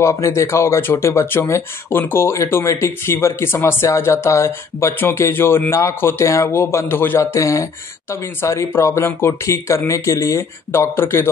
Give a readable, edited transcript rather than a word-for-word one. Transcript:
आपने देखा होगा छोटे बच्चों में उनको ऑटोमेटिक फीवर की समस्या आ जाता है, बच्चों के जो नाक होते हैं वो बंद हो जाते हैं। तब इन सारी प्रॉब्लम को ठीक करने के लिए डॉक्टर के।